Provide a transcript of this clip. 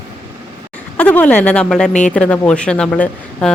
അതുപോലെ തന്നെ നമ്മളുടെ മേത്തിരുന്ന പോർഷൻ നമ്മൾ